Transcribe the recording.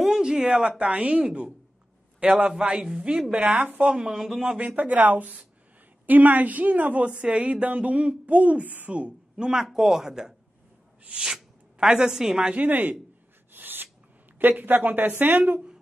Onde ela está indo, ela vai vibrar formando 90 graus. Imagina você aí dando um pulso numa corda. Faz assim, imagina aí. O que está acontecendo?